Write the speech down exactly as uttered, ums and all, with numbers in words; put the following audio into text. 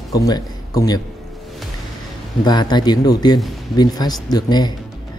Công nghệ, công nghiệp. Và tai tiếng đầu tiên VinFast được nghe.